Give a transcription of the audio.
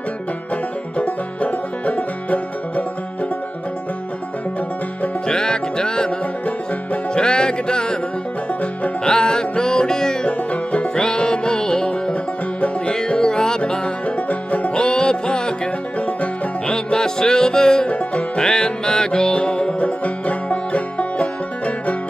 Jack of Diamonds, Jack of Diamonds, I've known you from old. You robbed my poor pocket of my silver and my gold.